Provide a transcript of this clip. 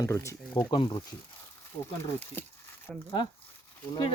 ರುಚಿ. कोकण रुची. कोकण रुची. हा.